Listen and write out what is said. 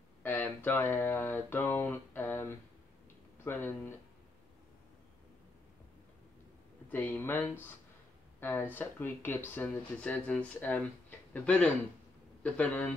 Diana Dawn, Brennan D. Mance, and Zachary Gibson, the Descendants. The villain.